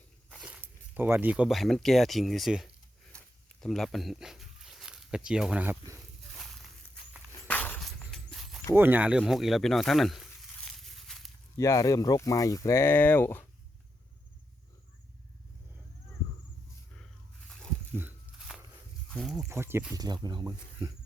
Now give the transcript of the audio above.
เพราะว่าดีกว่าบ่ให้มันแก่ทิ้งซื่อๆ สำหรับอันกระเจียวนะครับ โอ้ หญ้าเริ่มรกอีกแล้วพี่น้องทางนั้น หญ้าเริ่มรกมาอีกแล้ว โอ้ พอเจ็บอีกแล้วพี่น้องเบิ่ง